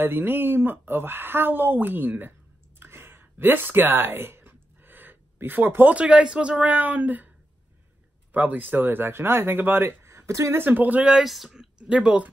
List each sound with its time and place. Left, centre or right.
0.0 s speech: right
2.8 s a sound: right
5.7 s speech: right
5.9 s a man's voice: centre
8.3 s speech: right
10.6 s speech: right
11.1 s speech: centre
11.9 s speech: centre